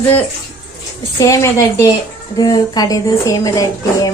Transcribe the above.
ಸೇಮೆದಡ್ಡೆ ಕಡೆದು ಸೇಮೆದಡ್ಡೆ.